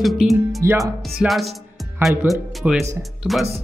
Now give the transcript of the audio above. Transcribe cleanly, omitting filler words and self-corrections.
15 या /HyperOS है। तो बस।